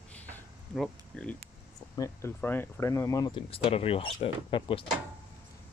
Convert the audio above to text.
El freno de mano tiene que estar arriba, estar puesto.